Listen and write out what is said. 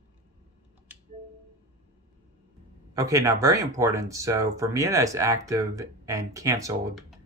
Okay, now very important. So for me it has active and canceled.